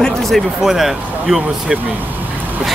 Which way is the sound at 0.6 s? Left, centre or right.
Centre.